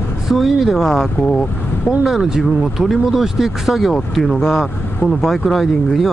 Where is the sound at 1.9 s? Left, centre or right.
Centre.